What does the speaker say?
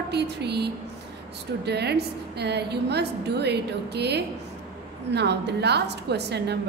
43. Students, you must do it, okay? Now the last question number.